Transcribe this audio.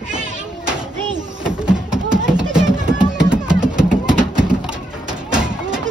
Ring. Oh, alis ka dyan.